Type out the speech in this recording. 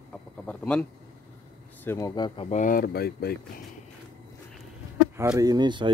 Apa kabar teman? Semoga kabar baik-baik. Hari ini saya